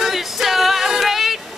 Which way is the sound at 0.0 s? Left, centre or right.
Centre.